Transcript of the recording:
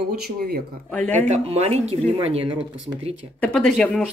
Человека. Аля, это маленький, внимание, народ, посмотрите. Да подожди, а может.